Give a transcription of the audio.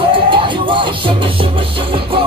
You want shimmy, shimmy, shimmy.